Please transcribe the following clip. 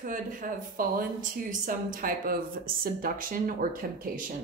Could have fallen to some type of seduction or temptation.